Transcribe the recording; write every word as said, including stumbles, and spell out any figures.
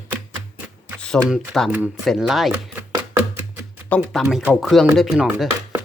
ส้มตำเส้นลาย ต้องตำให้เข้าเครื่องเด้อพี่น้องเด้อ